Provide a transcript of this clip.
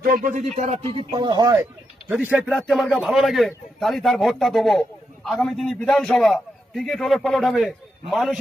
যোগ্য যদি তারা টিকিট পাওয়া হয়, যদি সেই প্রার্থী আমার ভালো লাগে তাহলে তার ভোটটা দেবো। আগামী দিনে বিধানসভা টিকিট ওলট পালট হবে, মানুষ।